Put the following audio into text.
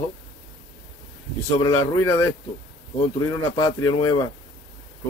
Y sobre la ruina de esto, construir una patria nueva.